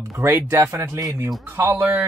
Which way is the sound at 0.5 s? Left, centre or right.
Right.